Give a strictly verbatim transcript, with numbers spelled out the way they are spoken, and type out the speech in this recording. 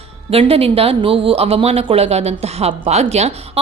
ಗಂಡನಿಂದ ನೋವು ಅವಮಾನಕ್ಕೊಳಗಾದಂತಹ ಭಾಗ್ಯ.